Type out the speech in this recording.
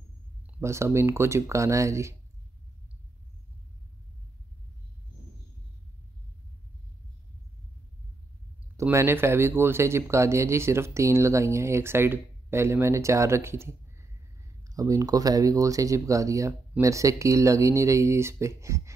बस अब इनको चिपकाना है जी। तो मैंने फेविकोल से चिपका दिया जी, सिर्फ 3 लगाई हैं एक साइड, पहले मैंने 4 रखी थी। अब इनको फेविकोल से चिपका दिया। मेरे से कील लग ही नहीं रही जी इस पर।